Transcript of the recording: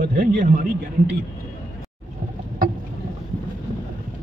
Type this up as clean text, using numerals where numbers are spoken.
है, ये हमारी गारंटी है।